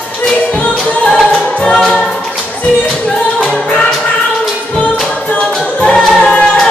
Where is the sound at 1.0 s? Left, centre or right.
Centre.